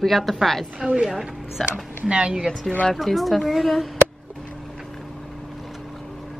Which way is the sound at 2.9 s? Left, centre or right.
Centre.